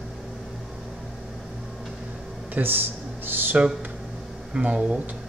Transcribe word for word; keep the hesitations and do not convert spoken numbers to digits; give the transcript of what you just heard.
This soap mold.